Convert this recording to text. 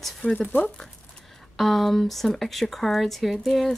For the book, some extra cards here, there.